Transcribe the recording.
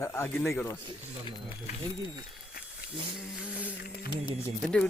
അഖിലിനേക്കോട്ടെ first. എന്റെ.